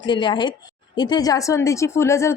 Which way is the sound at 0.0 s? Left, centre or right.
Centre.